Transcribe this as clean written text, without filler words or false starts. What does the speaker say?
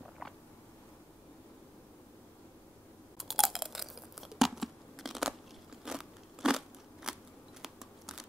(no speech)